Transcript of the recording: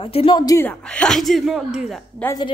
I did not do that. I did not do that. Neither did.